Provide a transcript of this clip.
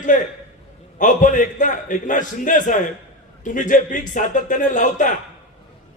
अहो, पण एकनाथ शिंदे साहेब, तुम्ही जे पीक सातत्याने लावता.